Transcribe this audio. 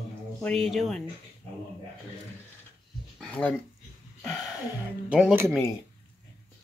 What are you doing? Don't look at me.